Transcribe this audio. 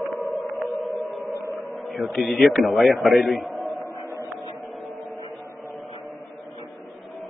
Yo te diría que no vayas para ahí, Luis.